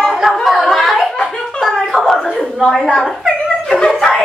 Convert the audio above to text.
เราก็แบบว่าเฮ้ยตอนนั้นเขาบอกจะถึง100 ล้านแล้วทำไมนี่มันยังไม่ใช่